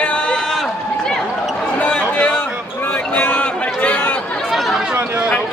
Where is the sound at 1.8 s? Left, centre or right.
Centre.